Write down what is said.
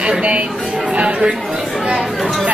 And then.